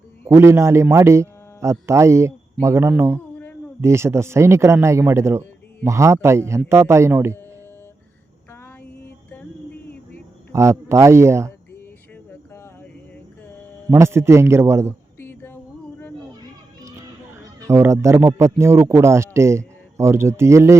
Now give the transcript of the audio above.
ಕೂಲಿ ನಾಲಿ ಮಾಡಿ ಆ ತಾಯಿ ಮಗನನ್ನು ದೇಶದ ಸೈನಿಕರನ್ನಾಗಿ ಮಾಡಿದಳು. ಮಹಾತಾಯಿ, ಎಂಥ ತಾಯಿ ನೋಡಿ. ಆ ತಾಯಿಯ ಮನಸ್ಥಿತಿ ಹೆಂಗಿರಬಾರ್ದು. ಅವರ ಧರ್ಮಪತ್ನಿಯವರು ಕೂಡ ಅಷ್ಟೇ, ಅವ್ರ ಜೊತೆಯಲ್ಲೇ.